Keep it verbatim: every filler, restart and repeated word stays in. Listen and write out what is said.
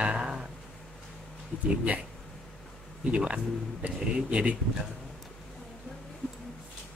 Đó, di chuyển vậy. Ví dụ anh để vậy đi. Đó.